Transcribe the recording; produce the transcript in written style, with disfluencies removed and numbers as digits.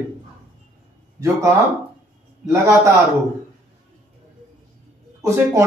जो काम लगातार हो उसे।